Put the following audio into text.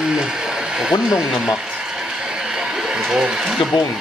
Rundungen gemacht. Gebogen.